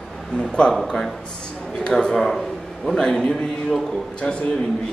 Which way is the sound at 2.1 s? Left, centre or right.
Centre.